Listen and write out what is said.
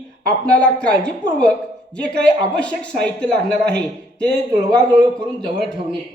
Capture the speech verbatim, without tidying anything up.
आपणाला काळजीपूर्वक जे काही आवश्यक साहित्य लागणार आहे ते जुळवाजुळव करून जवळ ठेवणे.